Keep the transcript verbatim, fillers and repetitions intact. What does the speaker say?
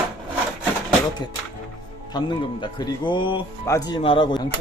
이렇게 담는 겁니다. 그리고 빠지지 말라고. 양쪽.